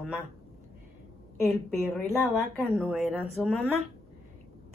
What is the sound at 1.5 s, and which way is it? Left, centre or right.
A woman's voice, centre.